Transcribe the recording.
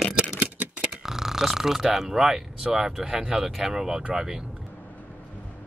Just prove that I'm right, so I have to handheld the camera while driving.